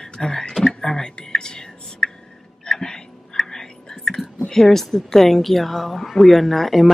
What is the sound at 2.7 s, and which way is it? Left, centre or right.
Whispering, centre.